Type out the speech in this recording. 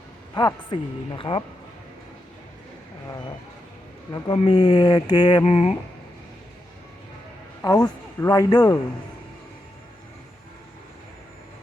ภาค 4 นะครับ แล้วก็มีเกม Outrider.